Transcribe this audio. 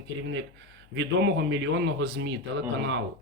Керівник відомого мільйонного ЗМІ телеканалу.